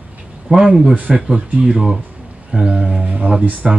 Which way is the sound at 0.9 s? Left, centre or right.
Right.